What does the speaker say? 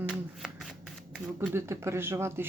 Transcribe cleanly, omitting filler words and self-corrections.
Ви будете переживати.